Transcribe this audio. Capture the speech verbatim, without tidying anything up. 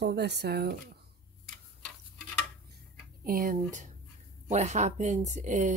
Pull this out, and what happens is